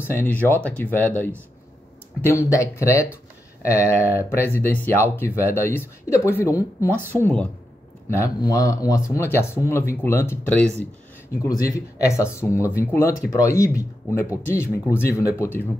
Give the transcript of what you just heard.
CNJ que veda isso. Tem um decreto presidencial que veda isso, e depois virou uma súmula, né? Uma súmula que é a súmula vinculante 13. Inclusive, essa súmula vinculante que proíbe o nepotismo, inclusive o nepotismo.